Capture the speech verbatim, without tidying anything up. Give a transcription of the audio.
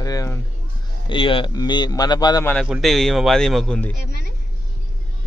అరే ఇక మీ మన బాధ మనకుంటే ఈమె బాధ ఈమెకుంది. ఏమని?